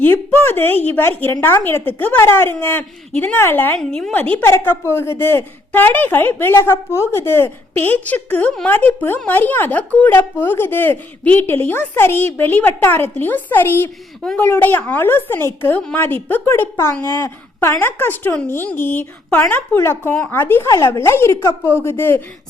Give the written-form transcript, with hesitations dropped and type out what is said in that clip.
இப்போது இவர் இரண்டாம் இடத்துக்கு வராருங்க. இதனால நிம்மதி பிறக்க போகுது, தடைகள் விலக போகுது, பேச்சுக்கு மதிப்பு மரியாதை கூட போகுது. வீட்டிலையும் சரி வெளிவட்டாரத்திலையும் சரி உங்களுடைய ஆலோசனைக்கு மதிப்பு கொடுப்பாங்க. பண கஷ்டம் நீங்கி பணப்புழக்கம் அதிக அளவுல இருக்க போகுது.